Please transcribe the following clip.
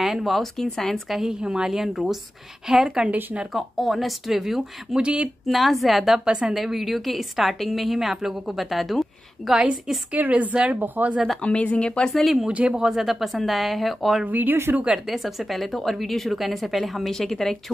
And wow skin science का ही Himalayan रोज़ hair conditioner का honest review. मुझे इतना ज़्यादा पसंद है। वीडियो के स्टार्टिंग में ही मैं आप लोगों को बता दूं गाइस, इसके रिजल्ट बहुत ज़्यादा अमेजिंग है। पर्सनली मुझे बहुत ज़्यादा पसंद आया है। और वीडियो शुरू करते हैं सबसे पहले तो, और वीडियो शुरू करने से पहले हमेशा की तरह एक